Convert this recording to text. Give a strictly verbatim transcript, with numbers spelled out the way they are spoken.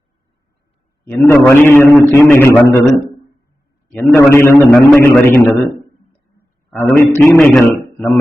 எந்த வழியிலிருந்து தீமைகள் வந்தது, எந்த வழியிலிருந்து நன்மைகள் வருகின்றது. ஆகவே தீமைகள் நம்மை.